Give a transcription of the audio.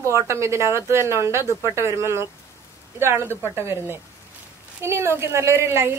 Bottom ഇതിനകത്ത് തന്നെ ഉണ്ട്. ദുപ്പട്ട വരുമ്പോൾ ഇതാണ് ദുപ്പട്ട വരുന്നത്. ഇനി നോക്കി നല്ലൊരു.